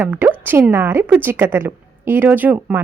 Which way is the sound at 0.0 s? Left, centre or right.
Right.